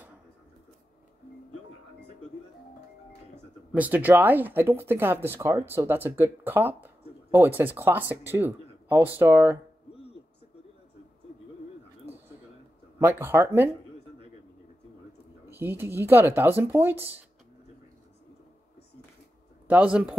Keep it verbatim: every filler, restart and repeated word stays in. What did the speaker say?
Mister Dry, I don't think I have this card, so that's a good cop. Oh, it says classic too. All-Star. Mike Hartman. He, he got a thousand points? Thousand points.